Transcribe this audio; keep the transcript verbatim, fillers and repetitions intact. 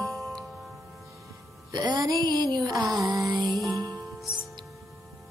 Burning in your eyes.